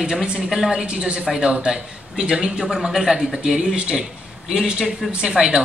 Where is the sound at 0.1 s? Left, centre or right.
Centre.